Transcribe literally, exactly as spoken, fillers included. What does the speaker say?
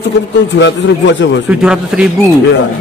Cukup tujuh ratus ribu aja, Bos. tujuh ratus ribu. Iya.